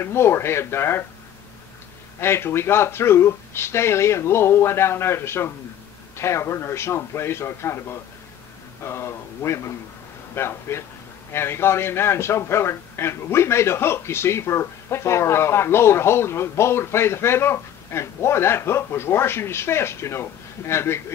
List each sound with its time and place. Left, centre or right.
0.0 s a man's voice: left
2.1 s a man's voice: left